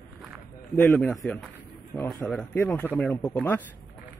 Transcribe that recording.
de iluminación. Vamos a ver aquí, vamos a caminar un poco más.